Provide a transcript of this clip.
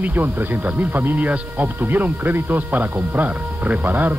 1.300.000 familias obtuvieron créditos para comprar, reparar.